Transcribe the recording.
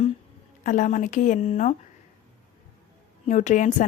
అలా మనకి ఎన్నో న్యూట్రియంట్స్.